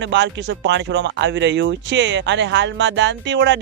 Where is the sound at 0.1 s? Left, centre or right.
Right.